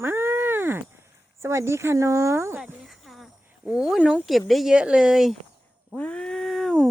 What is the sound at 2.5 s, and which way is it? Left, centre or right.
Speech, centre.